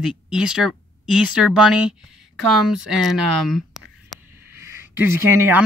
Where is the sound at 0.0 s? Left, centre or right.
Centre.